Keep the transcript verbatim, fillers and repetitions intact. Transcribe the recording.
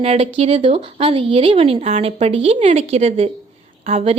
நடக்கிறதோ அது இறைவனின் ஆணைப்படியே நடக்கிறது. அவர்.